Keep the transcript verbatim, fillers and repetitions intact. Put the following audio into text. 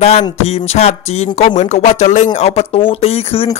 ด้านทีมชาติจีนก็เหมือนกับว่าจะเร่งเอาประตูตีคืน